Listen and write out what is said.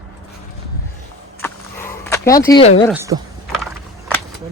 ક્યાંથી આવે રસ્તો?